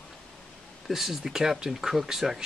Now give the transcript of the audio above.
This is the Captain Cook section.